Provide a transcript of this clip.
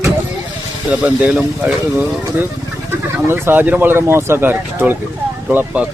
ചിലപ്പോൾ എന്തെങ്കിലും ഒരു അന്ന് സാഹചര്യം വളരെ മോശമാക്കാറ് കുട്ടികൾക്ക്, കുട്ടികളപ്പാക്ക്.